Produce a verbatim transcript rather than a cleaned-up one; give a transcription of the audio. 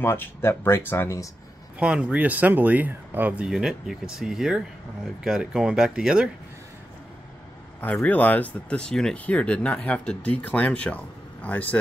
Much that breaks on these. Upon reassembly of the unit, you can see here, I've got it going back together. I realized that this unit here did not have to declamshell. I said